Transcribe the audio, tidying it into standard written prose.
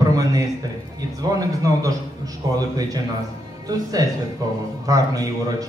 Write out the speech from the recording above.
Променисте, і дзвоник знов до школи кличе нас. Тут все святково, гарно і урочисто.